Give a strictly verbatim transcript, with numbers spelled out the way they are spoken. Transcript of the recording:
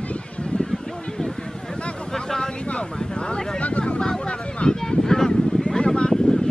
没有吗？